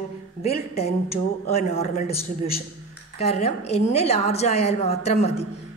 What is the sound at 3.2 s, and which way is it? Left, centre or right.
A woman's voice, centre.